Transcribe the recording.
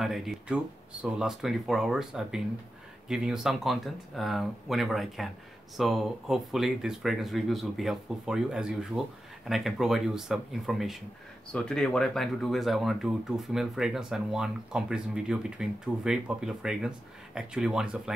I did two. So last 24 hours I've been giving you some content whenever I can. So hopefully these fragrance reviews will be helpful for you as usual, and I can provide you some information. So today what I plan to do is I want to do two female fragrance and one comparison video between two very popular fragrance. Actually, one is a